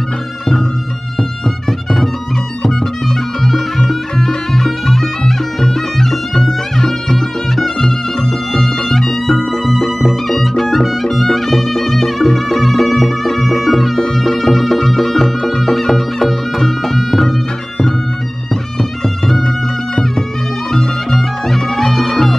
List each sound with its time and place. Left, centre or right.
2.6 s music: left
4.5 s music: centre
10.6 s music: centre
19.0 s music: centre
20.7 s music: centre